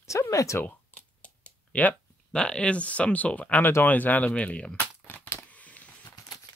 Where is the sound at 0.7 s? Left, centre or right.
Left.